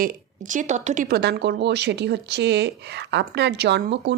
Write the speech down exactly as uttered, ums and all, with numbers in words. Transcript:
যে তথ্যটি প্রদান করব সেটি হচ্ছে আপনার জন্মকুণ্ডলী।